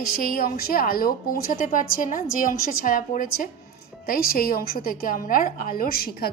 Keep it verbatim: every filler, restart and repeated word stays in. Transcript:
সেই অংশে আলো পৌঁছাতে পারছে না যে অংশে ছায়া পড়েছে, তাই সেই অংশ থেকে আমরা আর আলোর শিখা।